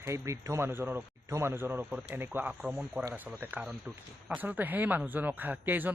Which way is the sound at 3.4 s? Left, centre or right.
Right.